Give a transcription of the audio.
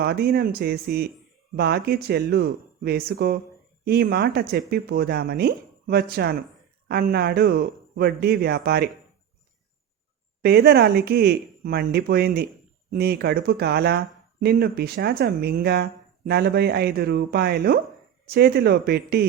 స్వాధీనం చేసి బాకీ చెల్లు వేసుకో, ఈ మాట చెప్పి పోదామని వచ్చాను అన్నాడు వడ్డీ వ్యాపారి. పేదరాలికి మండిపోయింది. నీ కడుపు కాలా, నిన్ను పిశాచ మింగ, 45 రూపాయలు చేతిలో పెట్టి.